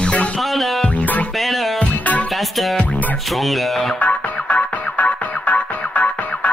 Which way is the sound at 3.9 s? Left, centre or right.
Left.